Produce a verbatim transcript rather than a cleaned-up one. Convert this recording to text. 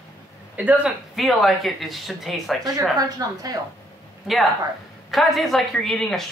It doesn't feel like it, it should taste like It's like you're shrimp. crunching on the tail. Yeah. Part. Kind of tastes like you're eating a